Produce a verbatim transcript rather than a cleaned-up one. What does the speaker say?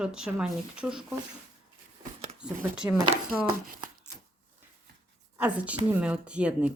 Otrzymanie kciuszków. Zobaczymy co. A zacznijmy od jednej.